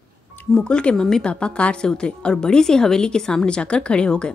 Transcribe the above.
मुकुल के mummy papa car से उतरे और बड़ी सी हवेली के सामने जाकर खड़े हो गए।